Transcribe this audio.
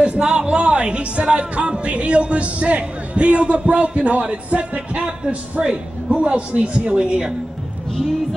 Does not lie. He said, I've come to heal the sick, heal the brokenhearted, set the captives free. Who else needs healing here? Jesus.